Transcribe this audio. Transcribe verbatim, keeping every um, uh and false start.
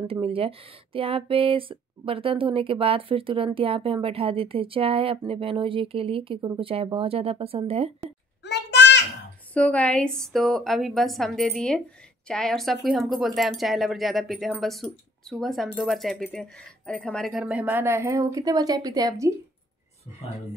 मिल जाए। तो यहाँ पे बर्तन धोने के बाद फिर तुरंत यहाँ पे हम बैठा देते थे चाय अपने बहनों जी के लिए, क्योंकि उनको चाय बहुत ज़्यादा पसंद है। सो गाइस, तो अभी बस हम दे दिए चाय, और सब कोई हमको बोलता है हम चाय लवर ज़्यादा पीते हैं। हम बस सुबह शाम दो बार चाय पीते हैं। और एक हमारे घर मेहमान आए हैं, वो कितने बार चाय पीते हैं आप जी?